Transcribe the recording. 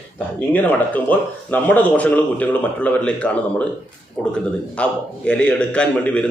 ഇങ്ങനെ മടക്കുമ്പോൾ നമ്മുടെ ദോഷങ്ങളും കുറ്റങ്ങളും മറ്റുള്ളവരിലേക്കാണ് നമ്മൾ കൊടുക്കുന്നത്. ആ ഇലയെടുക്കാൻ വേണ്ടി വരുന്ന.